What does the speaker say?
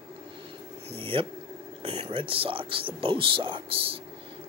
Yep, Red Sox, the Bo Sox.